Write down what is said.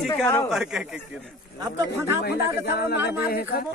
अब तो फंदा फंदा के सब मार मार के खाबो।